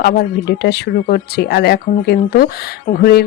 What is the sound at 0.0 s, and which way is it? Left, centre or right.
Speech, left.